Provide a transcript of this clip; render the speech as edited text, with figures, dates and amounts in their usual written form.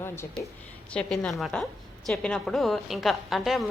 అని చెప్పిందనమాట. చెప్పినప్పుడు ఇంకా అంటే.